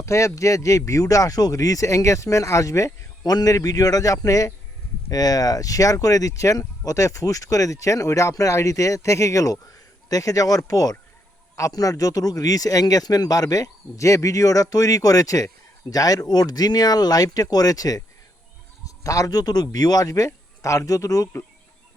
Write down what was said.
অতএব যে যে ভিউটা আসুক, রিচ এঙ্গেজমেন্ট আসবে, অন্যের ভিডিওটা যে আপনি শেয়ার করে দিচ্ছেন, অতএব পোস্ট করে দিচ্ছেন, ওইটা আপনার আইডিতে থেকে গেল। থেকে যাওয়ার পর আপনার যতটুকু রিচ এঙ্গেজমেন্ট বাড়বে, যে ভিডিওটা তৈরি করেছে, যার অরিজিনাল লাইফটা করেছে, তার যতটুকু ভিউ আসবে, তার যতটুকু।